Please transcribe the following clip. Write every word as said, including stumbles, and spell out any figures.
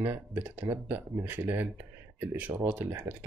بتتنبأ من خلال الإشارات اللي إحنا.